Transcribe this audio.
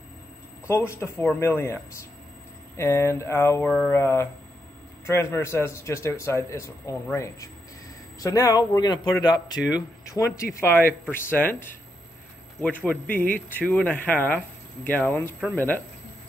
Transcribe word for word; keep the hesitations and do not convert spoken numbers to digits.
Close to four milliamps. And our uh, transmitter says it's just outside its own range. So now we're gonna put it up to twenty-five percent, which would be two and a half gallons per minute.